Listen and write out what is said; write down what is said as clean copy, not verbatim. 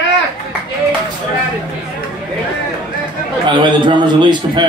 By the way, the drummers are least compatible.